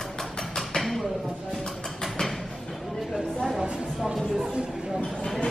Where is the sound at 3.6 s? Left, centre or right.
Centre.